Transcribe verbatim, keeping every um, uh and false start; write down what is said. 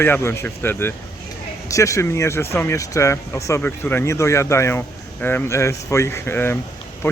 Jadłem się wtedy. Cieszy mnie, że są jeszcze osoby, które nie dojadają em, e, swoich em,